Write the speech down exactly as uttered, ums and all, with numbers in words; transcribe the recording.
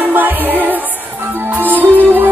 My ears.